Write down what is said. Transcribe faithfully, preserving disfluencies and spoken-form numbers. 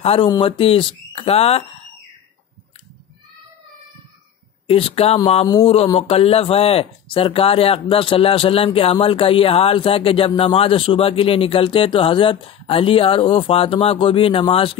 हर उम्मती इसका इसका मामूर और मुकल्लफ़ है। सरकार अक़दस सल्लल्लाहु अलैहि वसल्लम के अमल का ये हाल था कि जब नमाज सुबह के लिए निकलते तो हज़रत अली और ओ फ़ातिमा को भी नमाज।